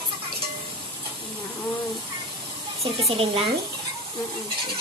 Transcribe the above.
Ano, Pisil-pisilin lang. Mm.